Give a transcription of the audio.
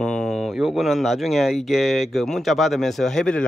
요거는 나중에 이게 그 문자 받으면서 협의를.